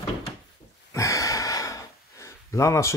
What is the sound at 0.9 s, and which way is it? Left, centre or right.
Gasp, left.